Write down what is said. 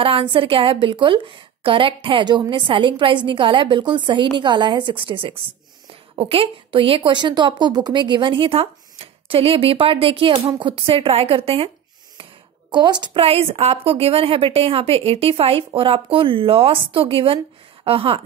Answer क्या है, बिल्कुल करेक्ट है, जो हमने सेलिंग प्राइस निकाला है बिल्कुल सही निकाला है 66। ओके, तो ये क्वेश्चन तो आपको बुक में गिवन ही था। चलिए बी पार्ट देखिए, अब हम खुद से ट्राई करते हैं। कॉस्ट प्राइस आपको गिवन है बेटे यहाँ पे 85 और आपको लॉस तो गिवन, हाँ।